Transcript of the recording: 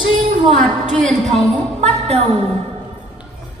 Sinh hoạt truyền thống bắt đầu.